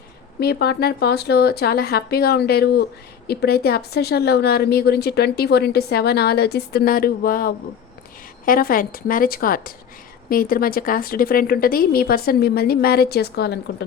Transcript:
మీ partner పాస్ట్లో చాలా హ్యాపీగా ఉండారు, ఇప్పుడైతే అబ్సెషన్లో ఉన్నారు. మీ గురించి 24x7 ఆలోచిస్తున్నారు. Wow! Hierophant, marriage card. మీ ఇద్దరి మధ్య కాస్ట్ డిఫరెంట్ ఉంటుంది. మీ పర్సన్ మిమ్మల్ని మ్యారేజ్ చేసుకోవాలనుకుంటున్నారు.